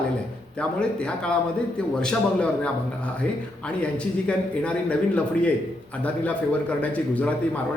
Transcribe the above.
आलेलं आहे. त्यामुळे त्या काळामध्ये ते वर्षा बंगल्यावर या बंगला आहे आणि यांची जी काही येणारी नवीन लफडी आहे अदानीला फेवर करण्याची, गुजराती मारवाडी.